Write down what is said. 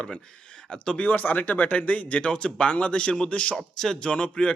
পারবেন। তো ভিউয়ার্স, আরেকটা ব্যাটারি দেই, যেটা হচ্ছে বাংলাদেশের মধ্যে সবচেয়ে জনপ্রিয়।